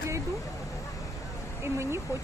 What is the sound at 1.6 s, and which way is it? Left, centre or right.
Speech, right.